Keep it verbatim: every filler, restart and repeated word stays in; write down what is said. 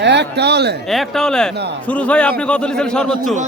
একটা হলে। একটা হলে। সুরজ ভাই, আপনি কত লিছেন সর্বোচ্চ?